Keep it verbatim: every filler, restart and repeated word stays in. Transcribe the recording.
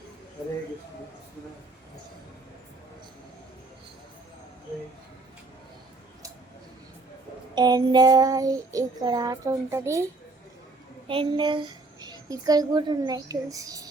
And ఇక్కడ auto ఉంటుంది. And ఇక్కడ కూడా ఉన్నాయి తులసి.